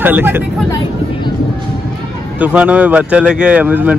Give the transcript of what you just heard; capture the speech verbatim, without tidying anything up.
लेकर तूफानों में बच्चा लेके अम्यूजमेंट।